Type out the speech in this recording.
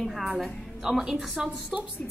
Halen. Met allemaal interessante stops die